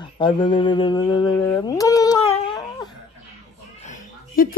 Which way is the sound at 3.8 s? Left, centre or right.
Left.